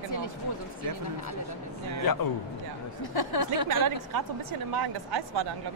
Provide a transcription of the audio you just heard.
Genau. Nicht wo, sonst gehen die nachher alle dahin. Ja, oh. Ja. Es liegt mir allerdings gerade so ein bisschen im Magen. Das Eis war dann, glaube